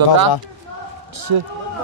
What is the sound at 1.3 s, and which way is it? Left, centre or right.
Speech, right.